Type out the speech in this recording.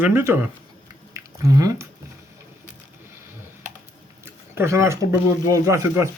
Замітили? Угу. То, що у нас було 20-25.